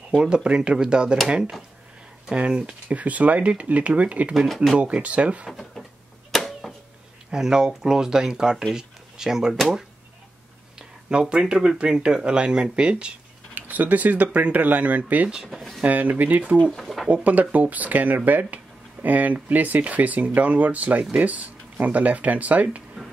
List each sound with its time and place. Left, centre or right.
0.2 s speech: centre
5.5 s a sound: centre
7.2 s speech: centre
10.8 s speech: centre
13.6 s speech: right
15.2 s speech: centre
15.5 s speech: centre
15.8 s speech: right
16.7 s speech: centre
17.1 s speech: right